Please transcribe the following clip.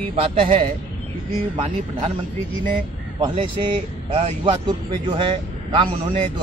बात है क्योंकि माननीय प्रधानमंत्री जी ने पहले से युवा तुर्क पे जो है काम उन्होंने।